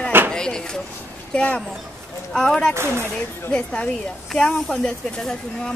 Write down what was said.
Del pecho. Te amo, ahora que no eres de esta vida. Te amo cuando despiertas a tu nueva.